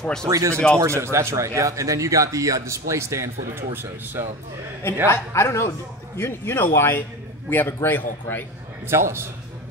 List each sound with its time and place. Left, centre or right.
0.3 s a man's voice: right
5.0 s a man's voice: left
8.8 s a man's voice: right